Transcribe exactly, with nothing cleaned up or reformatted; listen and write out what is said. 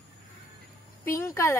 Pink color.